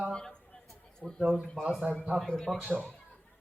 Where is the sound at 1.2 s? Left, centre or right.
Centre.